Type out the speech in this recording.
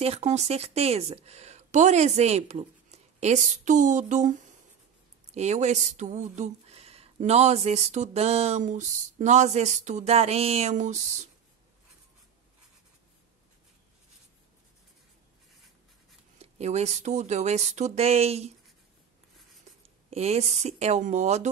Com certeza. Por exemplo, estudo, eu estudo, nós estudamos, nós estudaremos. Eu estudo, eu estudei. Esse é o modo.